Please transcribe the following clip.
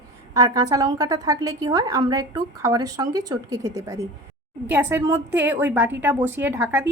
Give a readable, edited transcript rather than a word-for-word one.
আর কাঁচা লঙ্কাটা থাকলে কি হয়, আমরা একটু খাবারের সঙ্গে চটকে খেতে পারি। গ্যাসের মধ্যে ওই বাটিটা বসিয়ে ঢাকা দিয়ে।